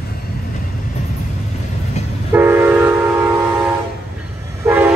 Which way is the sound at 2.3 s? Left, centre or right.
Centre.